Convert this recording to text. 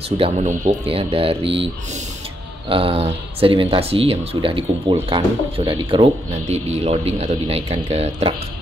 Sudah menumpuk ya dari sedimentasi yang sudah dikumpulkan, sudah dikeruk, nanti di loading atau dinaikkan ke truk.